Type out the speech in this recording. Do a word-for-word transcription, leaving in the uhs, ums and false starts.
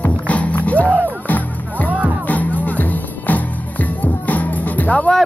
Давай!